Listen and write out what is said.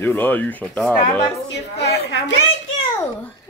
You love you some Starbucks. Starbucks gift card. How much? Thank you.